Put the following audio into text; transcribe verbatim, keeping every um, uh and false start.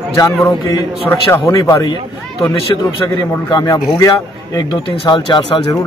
जानवरों की सुरक्षा हो नहीं पा रही है। तो निश्चित रूप से अगर ये मॉडल कामयाब हो गया, एक दो तीन साल चार साल जरूर।